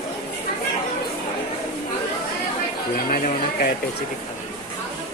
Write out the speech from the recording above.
पुराना जमाना का अटैची दिखा रहे हैं।